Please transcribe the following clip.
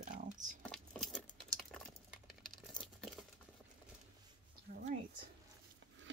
Out. All right.